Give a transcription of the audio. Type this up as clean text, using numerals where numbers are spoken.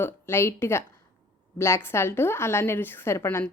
లైట్గా black salt, అలానే రుచికి సరిపడినంత.